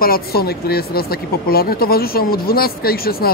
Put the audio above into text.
Aparat Sony, który jest teraz taki popularny, towarzyszą mu 12 i 16.